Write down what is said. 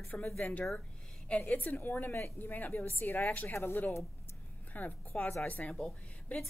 From a vendor, and it's an ornament. You may not be able to see it. I actually have a little kind of quasi sample, but it's